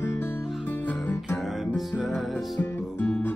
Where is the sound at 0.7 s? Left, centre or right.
Left.